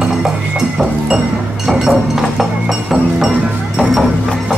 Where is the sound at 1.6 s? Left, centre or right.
Centre.